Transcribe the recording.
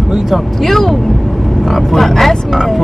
Who you talking to? You. I ask me that.